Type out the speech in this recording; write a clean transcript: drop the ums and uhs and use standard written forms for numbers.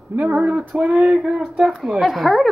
You never heard of a twin egg? There was definitely a twin I've heard.